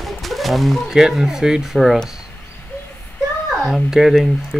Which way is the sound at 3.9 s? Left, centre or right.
Centre.